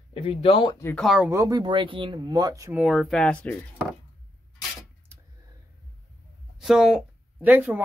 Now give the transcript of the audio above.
If you don't, your car will be braking much more faster. So, thanks for watching.